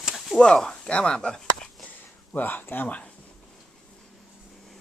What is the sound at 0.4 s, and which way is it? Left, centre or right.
Speech, centre.